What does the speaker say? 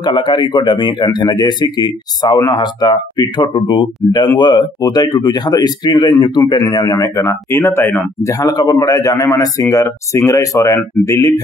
कलाकार को डमी कान थेना, जैसे कि सावना हांसदा, पीठो टुडू, डंगवा, उदय टुडू, जहां दो स्क्रीन रे nyutum पे नेल ᱧᱟᱢᱮᱫ ᱠᱟᱱᱟ। ᱤᱱᱟᱹ ᱛᱟᱭᱱᱚᱢ जहां लेका बन बड़ाया जाने माने सिंगर सिंगराई सोरेन, दिलीप।